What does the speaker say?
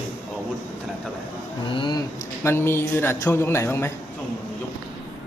ออกอาวุธถนัดเท่าไหร่ มันมีอึดอัดช่วงยกไหนบ้างไหม ช่วงยก